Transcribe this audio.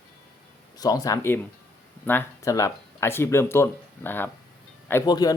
2-3 M นะสำหรับอาชีพเริ่มต้นนะครับ ไอ้พวกที่มัน